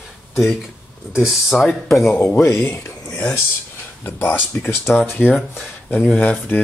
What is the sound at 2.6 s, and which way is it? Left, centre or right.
Speech, left.